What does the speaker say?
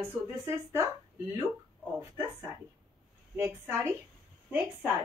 So this is the look of the saree. Next saree.